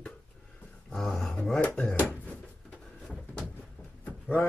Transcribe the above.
Right there. Right.